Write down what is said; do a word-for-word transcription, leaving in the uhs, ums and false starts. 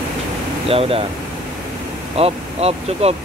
Ya udah. Op, op, cukup.